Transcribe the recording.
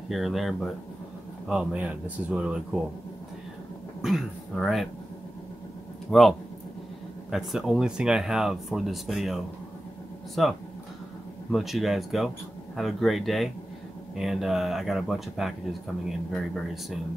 here and there, but oh man, this is really, really cool. All right. Well, that's the only thing I have for this video. So, I'm gonna let you guys go. Have a great day. And I got a bunch of packages coming in very, very soon.